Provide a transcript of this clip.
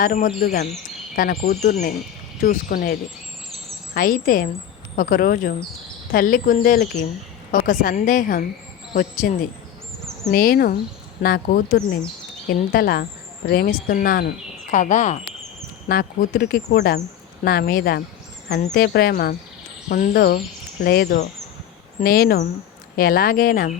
అల్లారుముద్దుగా తన కూతుర్ని చూసుకునేది. అయితే ఒకరోజు తల్లి కుందేలుకి ఒక సందేహం వచ్చింది. నేను నా కూతుర్ని ఇంతలా ప్రేమిస్తున్నాను కదా, నా కూతురికి కూడా నా మీద అంతే ప్రేమ ఉందో లేదో, నేను ఎలాగైనా.